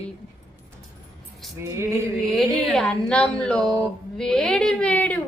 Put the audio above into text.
వేడి వేడి అన్నంలో వేడి వేడి.